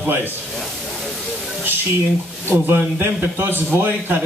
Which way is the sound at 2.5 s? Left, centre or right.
Right.